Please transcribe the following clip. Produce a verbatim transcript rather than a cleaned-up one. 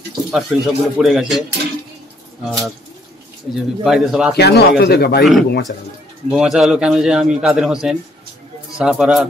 পাটকড়ি সবগুলো পড়ে গেছে। আর এই যে বাড়িতে সব আতঙ্ক হয়ে গেছে। কেন আপনাদের বাড়িতে বোমা চালালো? বোমা চালালো কেন যে আমি কাদের হোসেন শাহপাড়া।